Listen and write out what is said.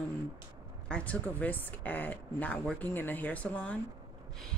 I took a risk at not working in a hair salon.